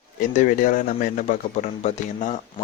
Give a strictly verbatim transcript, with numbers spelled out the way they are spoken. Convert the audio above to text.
இந்த வீடியோவில் நம்ம என்ன பார்க்க போகிறோம்னு பார்த்தீங்கன்னா.